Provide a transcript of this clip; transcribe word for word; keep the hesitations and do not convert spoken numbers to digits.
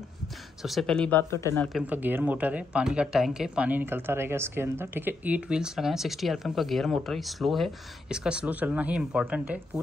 सबसे पहली बात तो ten R P M का गियर मोटर है, पानी का टैंक है, पानी निकलता रहेगा इसके अंदर, ठीक है। एट व्हील्स लगाए, sixty R P M का गियर मोटर है, स्लो है, इसका स्लो चलना ही इंपॉर्टेंट है। पूरा।